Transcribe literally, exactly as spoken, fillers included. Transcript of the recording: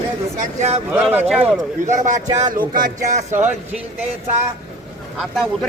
लोकांच्या विदर्भाच्या विदर्भाच्या लोकांच्या सहनशीलतेचा आता उद्रेक.